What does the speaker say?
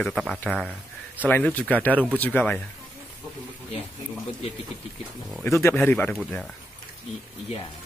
Tetap ada. Selain itu juga ada rumput juga, Pak ya? Ya, rumput ya dikit-dikit. Oh, itu tiap hari, Pak, rumputnya, Pak? Iya.